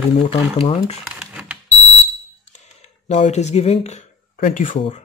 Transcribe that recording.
Remote on command. Now it is giving 24.